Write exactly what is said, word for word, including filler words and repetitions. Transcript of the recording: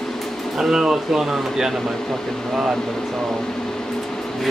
I don't know what's going on with the end of my fucking rod, but it's all